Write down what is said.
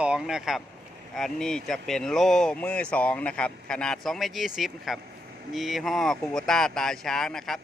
2นะครับ อันนี้จะเป็นโล่มือ2นะครับ ขนาด2เมตร20ครับ ยี่ห้อคูโบต้าตาช้างนะครับ